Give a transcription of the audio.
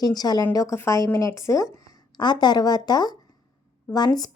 ఉడికించాలండి ఒక 5 మినిట్స్. ఆ తర్వాత 1.